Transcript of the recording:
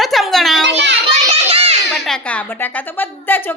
પ્રથમ ગણાવ. બટાકા. બટાકા તો બધા.